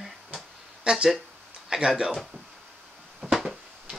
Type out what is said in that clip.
That's it. I gotta go.